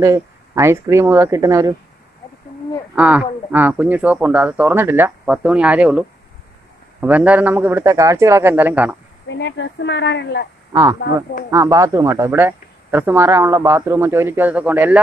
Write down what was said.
Ice cream ഇതൊക്കെ കിട്ടുന്ന ഒരു കുഞ്ഞു ഷോപ്പുണ്ട്. അത് തുറന്നിട്ടില്ല, 10 മണി ആയതേ ഉള്ളൂ. അപ്പോൾ എന്തായാലും നമുക്ക് ഇവിടുത്തെ കാഴ്ചകളൊക്കെ എന്തായാലും കാണാം. പിന്നെ ഡ്രസ്സ് മാറാനുള്ള ബാത്റൂം കേട്ടോ. ഇവിടെ ഡ്രസ്സ് മാറാനുള്ള ബാത്റൂമും ടോയ്ലറ്റും അതൊക്കെ ഉണ്ട്. എല്ലാ.